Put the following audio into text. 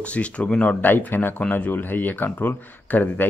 सिस्ट्रोबिन और डाइफेनाकोनाजोल है ये कंट्रोल कर देता है।